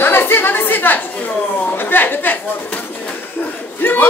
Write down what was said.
Наноси, наноси дальше. Опять, опять. Ему.